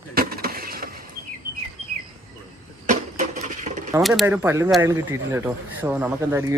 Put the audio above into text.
നമുക്കെന്തായാലും പല്ലും കാര്യങ്ങളും കിട്ടിയിട്ടില്ല കേട്ടോ. സോ നമുക്കെന്തായാലും ഈ